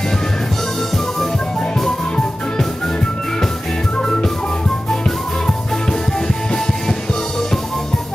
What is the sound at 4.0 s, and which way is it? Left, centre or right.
Music, centre.